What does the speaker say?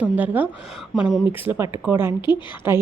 తొందరగా మనము మిక్సీలో పట్టుకోవడానికి.